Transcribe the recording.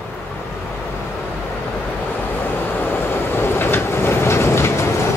(no speech)